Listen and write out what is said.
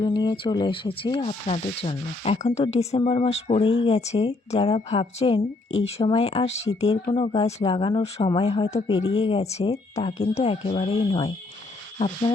নিয়ে চলে এসেছি আপনাদের জন্য। এখন তো ডিসেম্বর মাস পড়েই গেছে। যারা ভাবছেন এই সময় আর শীতের কোনো গাছ লাগানোর সময় হয়তো পেরিয়ে গেছে, তা কিন্তু একেবারেই নয়। আপনারা।